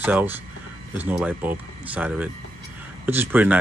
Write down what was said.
Cells. There's no light bulb inside of it, which is pretty nice.